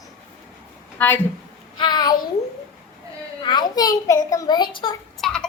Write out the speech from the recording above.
Hi చెప్పు. Hi, hi friends, welcome back to.